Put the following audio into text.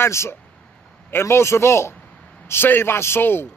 Answer. And most of all, save our soul.